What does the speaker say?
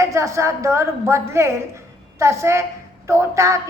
जसा दर बदलेल तसे तोटा.